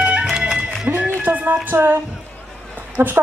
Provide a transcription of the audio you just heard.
W linii to znaczy na przykład.